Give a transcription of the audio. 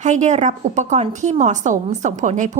ให้ได้รับอุปกรณ์ที่เหมาะสมส่งผลให้ผู้